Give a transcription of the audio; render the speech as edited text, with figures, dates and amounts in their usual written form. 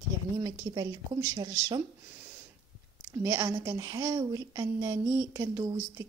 يعني ما كيبان لكمش الرشم، mais أنا كنحاول انني كندوز ديك.